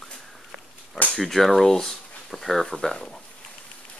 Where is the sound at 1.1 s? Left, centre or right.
Centre.